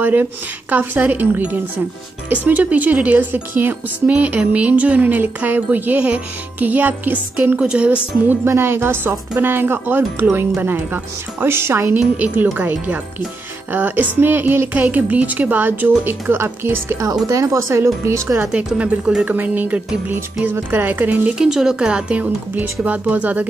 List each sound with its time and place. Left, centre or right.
0.0 s speech: right
7.5 s speech: centre
8.5 s speech: right
11.4 s speech: right
12.5 s speech: right
17.0 s speech: right
18.8 s speech: centre
19.2 s speech: right
20.1 s speech: right
21.4 s speech: centre; by 23.4 s right